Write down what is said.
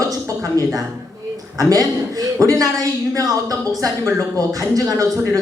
축복합니다. 아멘. 우리나라의 유명한 어떤 목사님을 놓고 간증하는 소리를.